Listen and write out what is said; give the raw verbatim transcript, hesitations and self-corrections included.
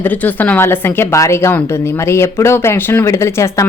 ఎదురు చూస్తున్న వాళ్ళ సంఖ్య భారీగా ఉంటుంది. మరి ఎప్పుడో పెన్షన్ విడుదల చేస్తాం.